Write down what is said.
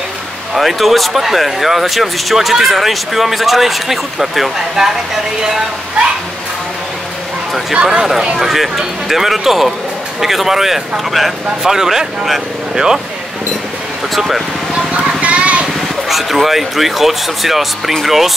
A není to vůbec špatné, já začínám zjišťovat, že ty zahraniční piva mi začínají všechny chutnat, jo. Takže paráda, takže jdeme do toho. Jaké to, Maro, je? Dobré. Fakt dobré? Dobré. Jo? Tak super. Ještě druhý chod, jsem si dal spring rolls.